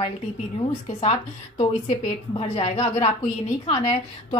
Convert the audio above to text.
Tea P रही हूँ इसके साथ, तो इससे पेट भर जाएगा। अगर आपको ये नहीं खाना है तो।